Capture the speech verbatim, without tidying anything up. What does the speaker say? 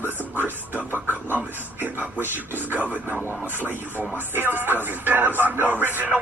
Christopher Columbus. Hip hop wish you discovered. Now I'ma slay you for my sisters, cousins, daughters, and mothers.